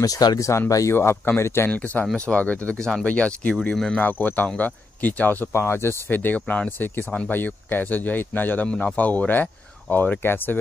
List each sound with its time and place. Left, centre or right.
0.0 s speech: left
0.5 s speech: left
1.0 s speech: left
1.7 s speech: left
2.8 s speech: centre
3.7 s speech: centre
4.0 s speech: left
5.5 s speech: left
6.0 s speech: left